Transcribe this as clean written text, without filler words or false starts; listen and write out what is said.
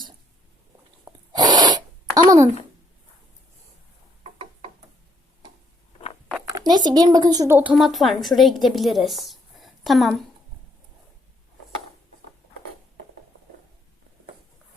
Amanın. Neyse gelin bakın şurada otomat varmış. Oraya gidebiliriz. Tamam.